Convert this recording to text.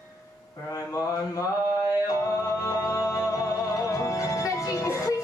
Where I'm on my own. Benji, please.